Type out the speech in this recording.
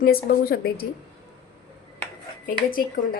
Thickness बघू शकता याची, एकदा चेक करून.